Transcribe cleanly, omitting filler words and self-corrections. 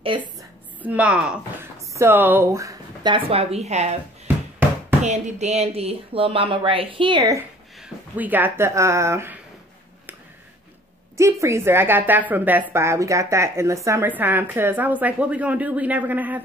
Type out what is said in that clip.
It's small. So that's why we have handy dandy little mama right here. We got the deep freezer. I got that from Best Buy. We got that in the summertime because I was like, what we gonna do? We never gonna have